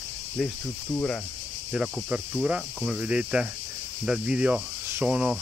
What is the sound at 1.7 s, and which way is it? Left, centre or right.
Speech, centre.